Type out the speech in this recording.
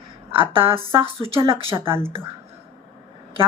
आता सासूच्या लक्षात आलतं. की.